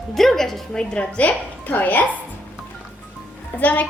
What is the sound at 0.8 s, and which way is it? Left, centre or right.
A woman's voice, centre.